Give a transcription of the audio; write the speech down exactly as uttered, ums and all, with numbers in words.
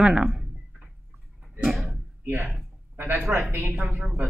Know. Yeah. Yeah. That's where I think it comes from, but.